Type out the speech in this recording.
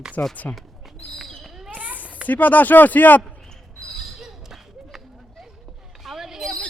আচ্ছা আচ্ছা, সিপাত আসো, সিয়াত।